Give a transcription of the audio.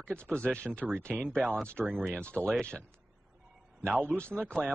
Its position to retain balance during reinstallation. Now loosen the clamp.